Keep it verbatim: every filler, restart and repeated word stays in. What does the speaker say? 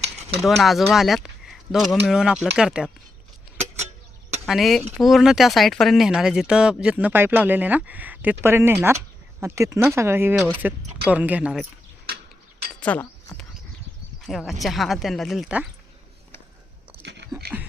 हे दोन आजोबा आल्यात, दोघं मिळून आपलं करतात आणि पूर्ण त्या साईडपर्यंत नेणार आहे. जिथं जिथनं पाईप लावलेले ना तिथपर्यंत नेणार आणि तिथनं सगळं ही व्यवस्थित करून घेणार आहेत. चला आता हे बघा, चहा त्यांना दिलता.